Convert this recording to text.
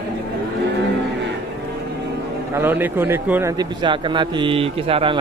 Kalau nego-nego nanti bisa kena di kisaran.